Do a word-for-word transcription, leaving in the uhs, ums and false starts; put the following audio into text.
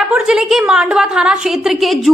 बीजापुर जिले के मांडवा थाना क्षेत्र के।